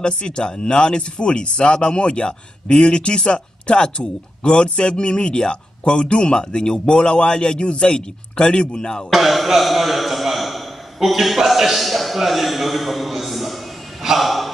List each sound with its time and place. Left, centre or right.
0.0 s speech: left
9.1 s a man's voice: centre
14.0 s a sound: centre